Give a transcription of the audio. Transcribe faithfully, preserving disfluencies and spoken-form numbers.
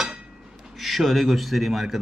Şöyle göstereyim arkadaşlar.